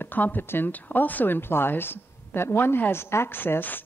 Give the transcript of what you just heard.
Competent also implies that one has access.